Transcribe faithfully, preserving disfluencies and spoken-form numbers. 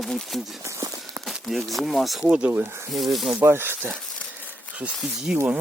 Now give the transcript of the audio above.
Мабуть, тут як з ума сходили, і видно, бачите, щось під'їло.